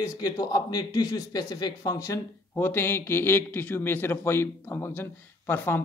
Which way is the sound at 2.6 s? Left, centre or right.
Left.